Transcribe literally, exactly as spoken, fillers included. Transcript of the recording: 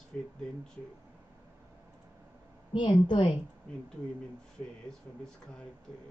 Face danger. 面对。面对 mean face from this character.